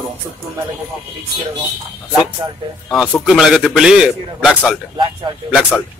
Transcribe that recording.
சுக்கு, மிளகு, திப்பிலி, சீரகம், பிளாக் சால்ட். சுக்கு, மிளகு, திப்பிலி, black salt. Black salt. Black salt.